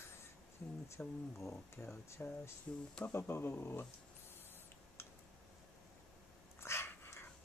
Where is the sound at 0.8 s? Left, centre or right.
Left.